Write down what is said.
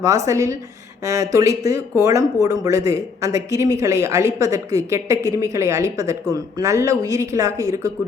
வாசலில் தொளித்து கோலம் போடும் பொழுது அந்த கிருமிகளை அழிப்பதற்கு, கெட்ட கிருமிகளை அழிப்பதற்கும் நல்ல உயிரிகளாக இருக்கக்கூடிய.